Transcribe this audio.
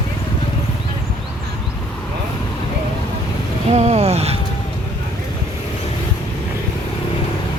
Ah.